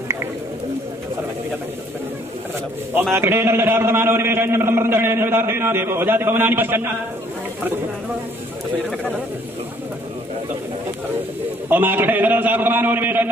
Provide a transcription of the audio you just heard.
ओम आकृष्णे नरदशाप्रमानो निवेशन्यमृतं देवो जाति भवनानि पश्यन्। ओम आकृष्णे नरदशाप्रमानो निवेशन्य।